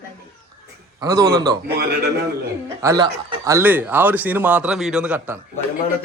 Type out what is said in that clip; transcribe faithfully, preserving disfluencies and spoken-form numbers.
അങ്ങനെ തോന്നുന്നുണ്ടോ? അല്ല, അല്ലേ, ആ ഒരു സീന് മാത്രം വീഡിയോ ഒന്ന് കട്ടാണ്.